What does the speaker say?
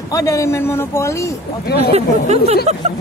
Oh, dari main Monopoli. Waktu itu.